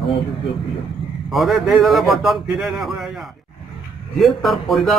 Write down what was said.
ଥରେ ଦେଇଦେଲେ ବଚନ ଫିରେ ନାଇଁ ହୁଏ ଆଜ୍ଞା। ଯିଏ ତାର ପରିଦାର।